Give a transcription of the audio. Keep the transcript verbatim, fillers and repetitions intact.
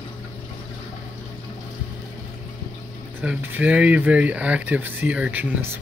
It's a very, very active sea urchin, this